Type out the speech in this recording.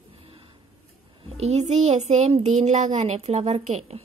Easy, same దీనిలాగానే ఫ్లవర్కే.